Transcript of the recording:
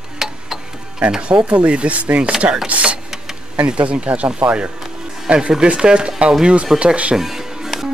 And hopefully this thing starts and it doesn't catch on fire. And for this test, I'll use protection.